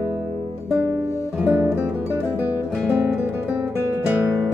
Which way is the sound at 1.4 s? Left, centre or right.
Centre.